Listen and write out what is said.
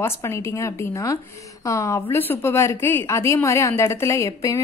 Wash பண்ணிட்டீங்க அப்படின்னா அவ்வளோ சூப்பராக இருக்குது. அதே மாதிரி அந்த இடத்துல எப்பயுமே.